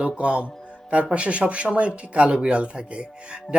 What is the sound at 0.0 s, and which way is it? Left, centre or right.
Speech, right.